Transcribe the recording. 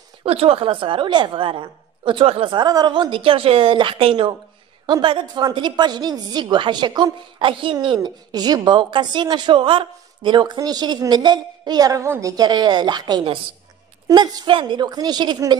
Ur ttwaxlaṣeɣ ara, ur leɛbeɣ ara. Ur ttwaxlaṣeɣ ara, ad revendiquer lḥeqq-inu. Umbeɛd ad d-ffɣent les pages-nni n Zigu, ḥacakum, ad k-inin Juba Uqasi, acuɣer di lweqt-nni Crif Mellal ur yerrevendique ara lḥeqq-ines? Ma tecfam di lweqt-nni Crif Mellal.